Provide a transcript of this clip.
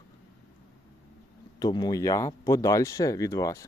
Тому я подальше від вас.